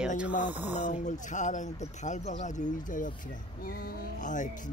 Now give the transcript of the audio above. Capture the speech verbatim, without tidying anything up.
이만큼 나온 걸 사람이 또 밟아가지고 의자 옆이라. 음. 아이.